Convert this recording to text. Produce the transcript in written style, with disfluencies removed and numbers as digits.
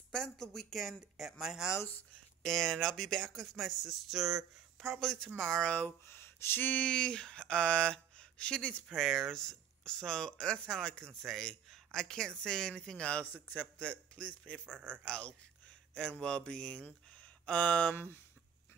Spent the weekend at my house, and I'll be back with my sister probably tomorrow. She needs prayers, so that's all I can say. I can't say anything else except that please pray for her health and well-being.